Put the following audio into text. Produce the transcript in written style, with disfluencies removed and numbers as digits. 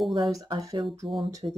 All those I feel drawn to.